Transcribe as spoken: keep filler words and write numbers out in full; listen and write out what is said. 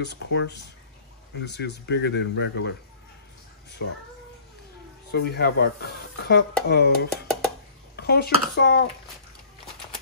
It's coarse, and you see it's bigger than regular salt. So we have our cup of kosher salt.